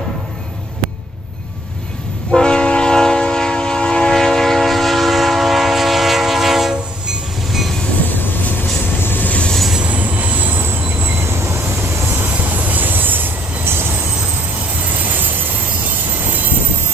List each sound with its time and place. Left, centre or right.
2.3 s train: centre
9.0 s train: left
9.8 s train wheels squealing: right
10.6 s train: right
12.4 s train: right
15.0 s vehicle: right